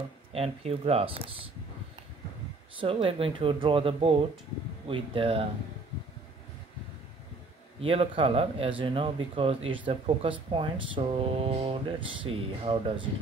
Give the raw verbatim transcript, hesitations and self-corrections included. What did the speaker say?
and few grasses. So we're going to draw the boat with the yellow color, as you know, because it's the focus point. So let's see how does it.